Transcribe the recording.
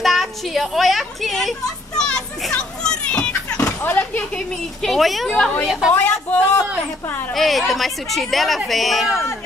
Da tia, olha aqui. Gostosa, só por isso. Olha aqui quem Olha. Olha a boca, repara. Eita, mas se o tio dela vê.